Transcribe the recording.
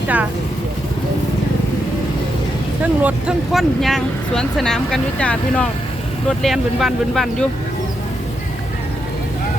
จ้า ทั้งรถทั้งคนยางสวนสนามกันอยู่จ้าพี่น้อง รถแล่นวุ่นวันวุ่นวันอยู่